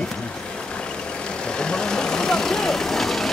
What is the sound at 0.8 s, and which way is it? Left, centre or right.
Vehicle, centre.